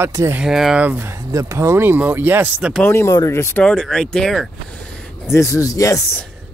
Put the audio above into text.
To have the pony motor. Yes, the pony motor to start it right there. This is, yes.